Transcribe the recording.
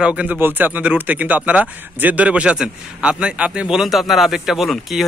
কিন্তু বলছে আপনাদের উঠতে, কিন্তু আপনারা জেদ ধরে বসে আছেন। আপনি বলুন তো, আপনার আবেগটা বলুন, কি।